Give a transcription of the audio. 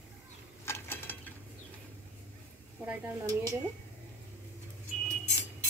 কড়াইটাও নামিয়ে দেবো।